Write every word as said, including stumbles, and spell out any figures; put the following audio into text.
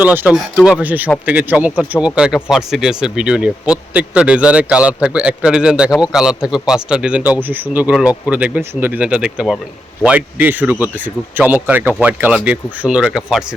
চলে আসলাম তুবা ফ্যাশন সব থেকে চমৎকার চমৎকার একটা ফার্সি ড্রেসের ভিডিও নিয়ে। প্রত্যেকটা ডিজাইনের কালার থাকবে, একটা ডিজাইন দেখাবো, কালার থাকবে পাঁচটা। ডিজাইনটা অবশ্যই সুন্দর করে লক করে দেখবেন, সুন্দর ডিজাইনটা দেখতে পারবেন। হোয়াইট দিয়ে শুরু করতেছি, খুব চমৎকার একটা হোয়াইট কালার দিয়ে খুব সুন্দর একটা ফার্সি।